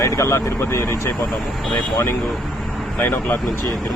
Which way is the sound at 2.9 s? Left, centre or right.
Left.